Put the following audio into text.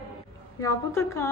Ya bu da.